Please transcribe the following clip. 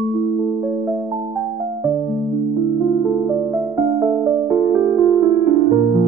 (no speech)